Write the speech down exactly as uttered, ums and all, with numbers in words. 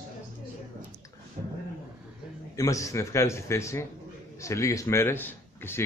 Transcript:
Είμαστε στην ευχάριστη θέση σε λίγες μέρες και.